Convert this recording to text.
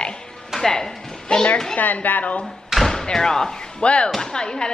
Okay, so the Nerf gun battle, they're off. Whoa, I thought you had